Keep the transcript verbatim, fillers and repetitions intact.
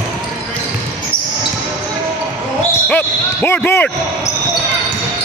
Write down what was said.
Up, board, board.